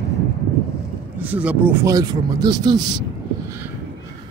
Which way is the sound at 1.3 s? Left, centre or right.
Centre.